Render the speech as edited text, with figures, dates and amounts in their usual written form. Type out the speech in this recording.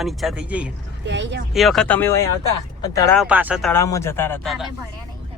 ઈચ્છા થઈ જઈ. તે આવી જાઓ. એ વખત તમે અહીં આવતા પણ તળાવ પાસે તળાવમાં જતા રહેતા હતા. અમે ભણ્યા નહીં.